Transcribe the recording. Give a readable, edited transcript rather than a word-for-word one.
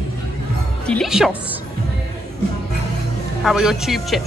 Delicious. How are your tube chips?